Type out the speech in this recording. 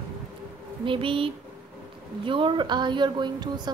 Maybe you're going to some